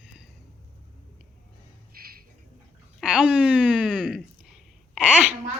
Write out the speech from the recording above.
আহ।